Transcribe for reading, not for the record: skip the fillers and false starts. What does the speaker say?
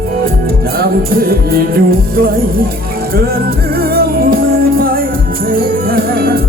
ยามที่อยู่ไกล เกินเอื้อมมือไป take care.